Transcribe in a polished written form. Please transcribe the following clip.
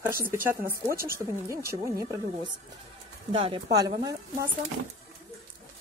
Хорошо запечатано скотчем, чтобы нигде ничего не пролилось. Далее пальмовое масло.